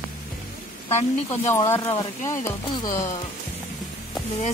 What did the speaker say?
தண்ணி கொஞ்சம் உலர்ற வரைக்கும் இதை வந்து இந்த.